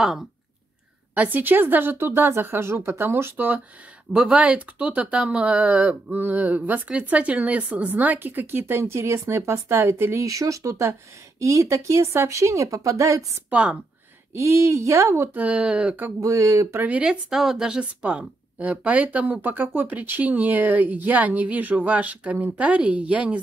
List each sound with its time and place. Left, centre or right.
1.1 s speech: right
3.3 s a woman's voice: right
4.1 s a woman's voice: centre; by 10.2 s right
10.2 s speech: right
13.5 s a woman's voice: right
14.3 s speech: right
15.3 s a woman's voice: right
16.2 s speech: right
16.8 s a woman's voice: right
17.3 s a woman's voice: centre; by 23.4 s right